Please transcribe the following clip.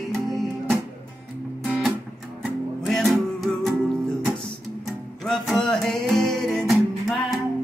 When the road looks rough ahead and you might.